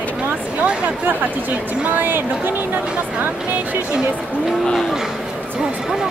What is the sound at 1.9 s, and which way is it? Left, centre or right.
Speech, right.